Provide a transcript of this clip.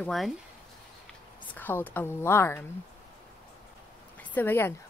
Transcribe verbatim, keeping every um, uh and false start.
One is called Alarm. So again,